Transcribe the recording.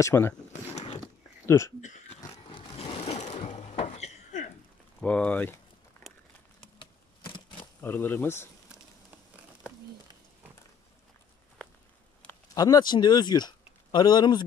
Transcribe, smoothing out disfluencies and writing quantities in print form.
Aç bana. Dur. Vay. Arılarımız. Anlat şimdi Özgür. Arılarımız.